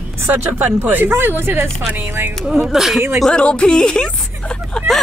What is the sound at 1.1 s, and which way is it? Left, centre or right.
A woman's voice, right.